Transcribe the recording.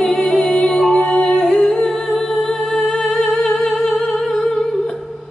Him.